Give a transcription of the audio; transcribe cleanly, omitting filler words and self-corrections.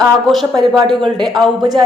ആഘോഷ പരിപാടികളുടെ ഔപചാരിക.